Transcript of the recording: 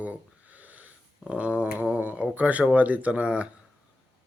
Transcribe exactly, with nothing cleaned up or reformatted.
ಅವಕಾಶವಾದಿತನ.